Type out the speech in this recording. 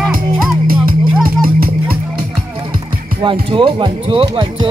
1 2 1 2 1 2.